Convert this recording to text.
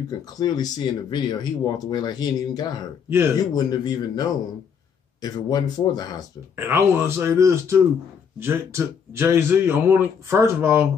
You can clearly see in the video he walked away like he ain't even got hurt. Yeah. You wouldn't have even known if it wasn't for the hospital. And I want to say this too. Jay-Z, I want to, first of all,